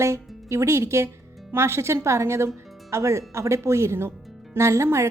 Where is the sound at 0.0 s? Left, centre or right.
Right.